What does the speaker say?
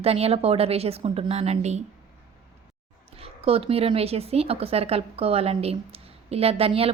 ధనియాల పౌడర్ వేసేసుకుంటున్నానండి. కొత్తిమీరను వేసేసి ఒకసారి కలుపుకోవాలండి. ఇలా ధనియాల